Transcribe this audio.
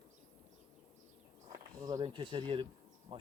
Bunu da ben keser yerim.